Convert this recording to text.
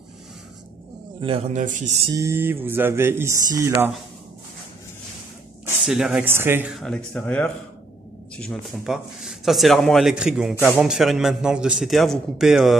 L'air neuf ici, vous avez ici, là, c'est l'air extrait à l'extérieur, si je ne me trompe pas. Ça, c'est l'armoire électrique. Donc, avant de faire une maintenance de CTA, vous coupez.